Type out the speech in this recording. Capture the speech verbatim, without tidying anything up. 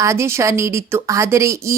ಆದೇಶ ನೀಡಿತ್ತು. ಆದರೆ ಈ.